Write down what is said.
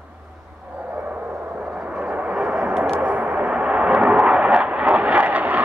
(no speech)